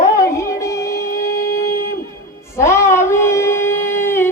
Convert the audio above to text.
Rohini.